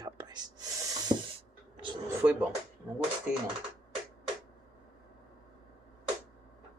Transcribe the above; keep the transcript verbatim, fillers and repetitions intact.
Rapaz. Isso não foi bom. Não gostei, não.